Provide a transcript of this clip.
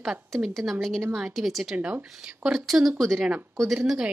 10 minute നമ്മളിങ്ങനെ മാറ്റി വെച്ചിട്ടുണ്ടാവും. കുറച്ചൊന്ന് കുതിരണം. കുതിർന്ന്.